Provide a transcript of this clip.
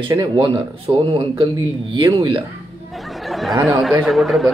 Owner. Sonu uncle ಇಲ್ಲಿ ಏನೂ ಇಲ್ಲ. ನಾನು ಅವಕಾಶ ಕೊಟ್ಟರೆ.